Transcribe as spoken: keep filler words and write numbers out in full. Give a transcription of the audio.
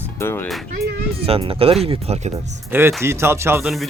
Dön oraya gir. Sen ne kadar iyi bir park edersin. Evet, Yiğit Alp Çavdar'ın.